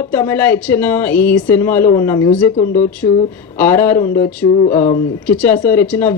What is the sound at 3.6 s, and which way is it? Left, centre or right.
Speech, centre.